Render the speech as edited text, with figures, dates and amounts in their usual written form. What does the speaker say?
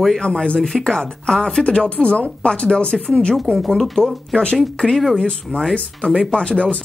Foi a mais danificada. A fita de autofusão, parte dela se fundiu com o condutor. Eu achei incrível isso, mas também parte dela se